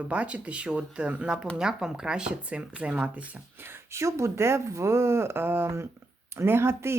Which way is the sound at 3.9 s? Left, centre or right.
Right.